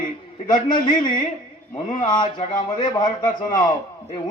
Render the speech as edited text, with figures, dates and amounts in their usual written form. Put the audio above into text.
ती घटना लिहिली, म्हणून आज जगामध्ये भारताचं नाव हे.